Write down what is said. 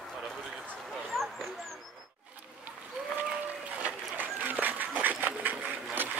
Da würde ich jetzt.